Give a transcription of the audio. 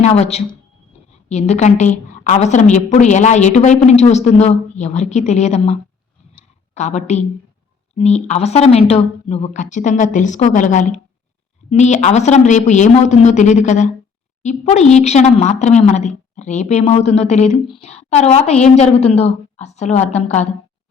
అవచ్చు. ఎందుకంటే అవసరం ఎప్పుడు ఎలా ఎటువైపు నుంచి వస్తుందో ఎవరికీ తెలియదమ్మా. కాబట్టి నీ అవసరమేంటో నువ్వు ఖచ్చితంగా తెలుసుకోగలగాలి. నీ అవసరం రేపు ఏమవుతుందో తెలియదు కదా. ఇప్పుడు ఈ క్షణం మాత్రమే మనది. రేపేమవుతుందో తెలియదు, తరువాత ఏం జరుగుతుందో అస్సలు అర్థం కాదు.